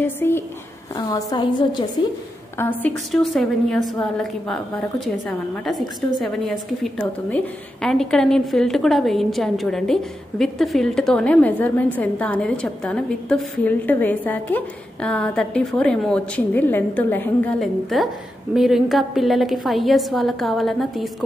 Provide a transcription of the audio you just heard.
వచ్చేసి సైజ్ వచ్చేసి 6 to 7 years వాళ్ళకి వరకు చేసామన్నమాట. 6 to 7 ఇయర్స్కి ఫిట్ అవుతుంది. అండ్ ఇక్కడ నేను ఫిల్ట్ కూడా వేయించాను చూడండి. విత్ ఫిల్ట్తోనే మెజర్మెంట్స్ ఎంత అనేది చెప్తాను. విత్ ఫిల్ట్ వేసాకే 34 ఏమో వచ్చింది లెంత్, లెహంగా లెంత్. మీరు ఇంకా పిల్లలకి 5 ఇయర్స్ వాళ్ళకి కావాలన్నా తీసుకో.